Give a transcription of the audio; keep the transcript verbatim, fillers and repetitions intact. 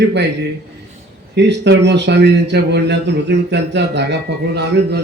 पाहिजे. ही स्थळ मग स्वामीजींच्या बोलण्यातून होती. त्यांचा धागा पकडून आम्ही दोन.